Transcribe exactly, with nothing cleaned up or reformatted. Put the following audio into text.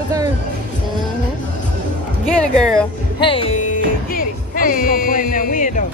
Mm-hmm. Get it, girl. Hey, get it. Hey. I'm gonna claim that window.